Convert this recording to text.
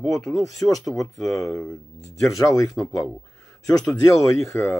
Ну, все, что вот держало их на плаву. Все, что делало их